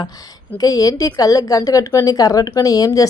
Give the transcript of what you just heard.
ఇంకా ఏంటి కళ్ళకి గంట కట్టుకొని కర్రట్టుకొని ఏం చేస్తారు?